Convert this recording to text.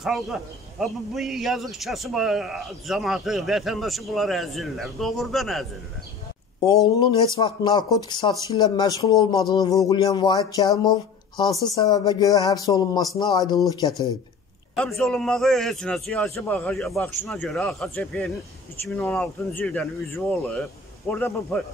Xalqa bu yazıq kasıb cəmaatı, vətəndaşı bunlar əzirlər, doğrudan əzirlər. Oğlunun heç vaxt narkotik satışı ilə məşğul olmadığını vurğulayan Vahid Kərimov hansı səbəbə görə həbs olunmasına aydınlıq gətirib. Həbs olunmağı heç nə, siyasi baxışına görə AXCP-nin 2016-cı ildən üzvü olub. Orada bu.